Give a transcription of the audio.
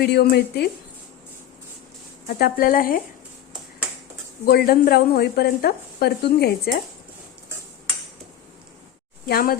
Video मिळतील. आता आपल्याला हे गोल्डन ब्राऊन होईपर्यंत परतून घ्यायचे आहे. यामध्ये.